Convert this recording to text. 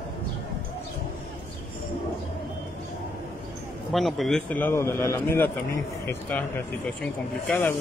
Bueno, pues de este lado de la Alameda también está la situación complicada.